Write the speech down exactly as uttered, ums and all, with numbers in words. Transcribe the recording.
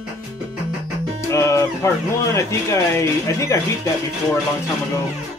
Uh, part one, I think I, I think I beat that before a long time ago.